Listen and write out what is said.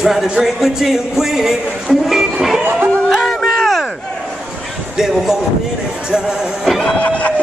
Try to drink with Jim Kwik. Amen. Devil gonna win every time.